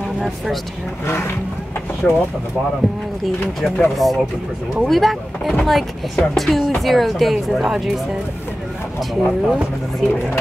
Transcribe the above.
On our first airplane. Show up on the bottom. And we're leaving You have to have it all open for the We'll be back in like 20 days, as Audrey said. 20.